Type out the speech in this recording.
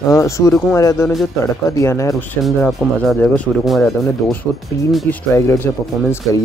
सूर्य कुमार यादव ने जो तड़का दिया ना यार, उससे अंदर आपको मज़ा आ जाएगा। सूर्य कुमार यादव ने 203 की स्ट्राइक रेट से परफॉर्मेंस करी।